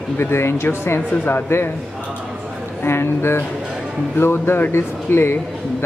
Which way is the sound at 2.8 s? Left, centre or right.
Left.